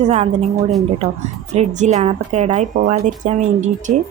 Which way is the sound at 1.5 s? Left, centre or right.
Right.